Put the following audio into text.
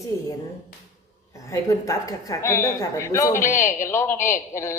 เห็นค่ะให้เพิ่นตัดคักๆกันเด้อค่ะท่านผู้ชม ลงเลขลงเลข